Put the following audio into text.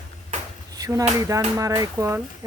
সোনালি ধান মাড়াই কল।